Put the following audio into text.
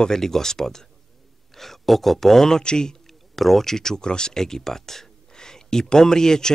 Veli Gospod. Oko ponoći proći ću kroz Egipat i pomrijet će.